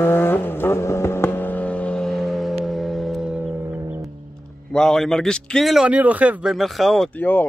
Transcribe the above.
וואו, אני מרגיש כאילו אני רוכב במרכאות, יואו.